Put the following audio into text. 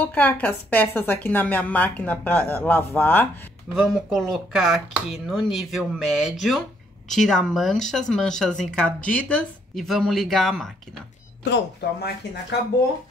Vou colocar as peças aqui na minha máquina para lavar. Vamos colocar aqui no nível médio, tirar manchas, manchas encardidas e vamos ligar a máquina. Pronto, a máquina acabou.